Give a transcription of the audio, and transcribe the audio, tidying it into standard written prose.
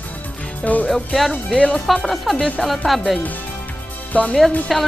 Eu quero vê-la só para saber se ela está bem. Só mesmo se ela